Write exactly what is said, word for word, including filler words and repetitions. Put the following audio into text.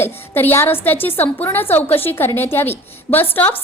तर या रस्त्याची संपूर्ण चौकशी करण्यात यावी. Bus stop.